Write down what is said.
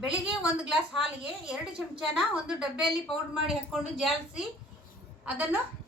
ಬೆಳಿಗ್ಗೆ ಒಂದು ಗ್ಲಾಸ್ ಹಾಲಿಗೆ 2 ಚಮಚನ ಒಂದು ಡಬ್ಬೆಯಲ್ಲಿ ಪೌಡ್ರ್ ಮಾಡಿ ಹಾಕ್ಕೊಂಡು ಜಾಲಿಸಿ ಅದನ್ನು.